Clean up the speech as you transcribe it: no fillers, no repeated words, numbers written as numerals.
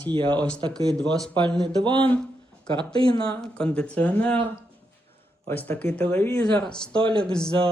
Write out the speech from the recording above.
Є ось такий двоспальний диван, картина, кондиціонер, ось такий телевізор, столик з